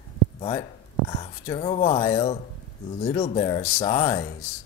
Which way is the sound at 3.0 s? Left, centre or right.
Left.